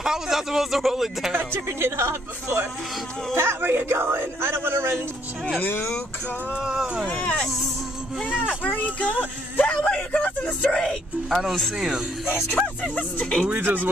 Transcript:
How was I supposed to roll it down? I turned it off before. Pat, where you going? I don't want to run into Shut up. New car. Pat, Pat, where are you going? Pat, where are you crossing the street? I don't see him. He's crossing the street. We just